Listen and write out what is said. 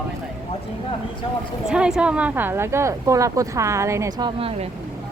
อ๋อจริงป่ะพี่ชอบใช่ไหม ใช่ชอบมากค่ะ แล้วก็โกลาโกธาอะไรเนี่ยชอบมากเลย